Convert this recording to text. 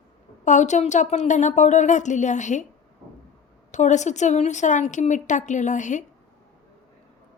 पाव चमचा आपण धना पावडर घातलेली आहे. थोडंसं चवीनुसार आणखी मीठ टाकलेलं आहे.